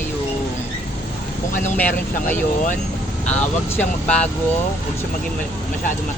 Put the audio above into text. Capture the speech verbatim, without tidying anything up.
Yung kung anong meron siya ngayon, ah, wag siyang magbago, wag siyang maging ma- masyado.